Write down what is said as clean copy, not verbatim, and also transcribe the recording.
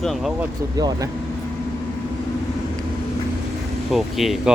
เครื่องเขาก็สุดยอดนะ โอเคก็